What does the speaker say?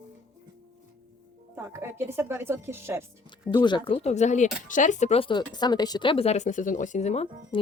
Так, 52% шерсть. Дуже круто. Взагалі, шерсть — це просто саме те, що треба зараз на сезон осінь-зима.